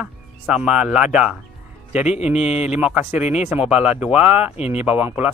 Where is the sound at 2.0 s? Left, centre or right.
Left.